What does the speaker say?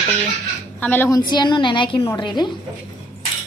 ಆಮೇಲೆ ಹುಣಸೆಹಣ್ಣು ನೆನೆಹಾಕಿನಿ ನೋಡ್ರಿ ಇಲ್ಲಿ.